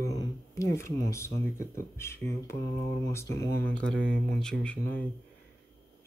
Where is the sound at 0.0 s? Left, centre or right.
Centre.